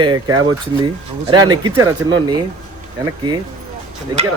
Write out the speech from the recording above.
Cab వచ్చింది. అరే ఆ ఎక్కిచ్చారా చిన్నోన్ని వెనక్కి ఎక్కారా?